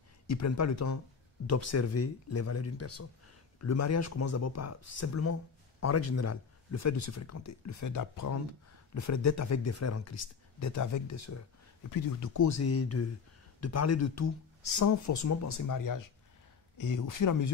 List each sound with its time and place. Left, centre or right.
0.3 s speech: left